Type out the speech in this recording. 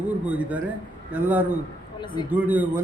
ಊರಿಗೆ ಹೋಗಿದ್ದಾರೆ ಎಲ್ಲರೂ. ದುಡ್ಡು.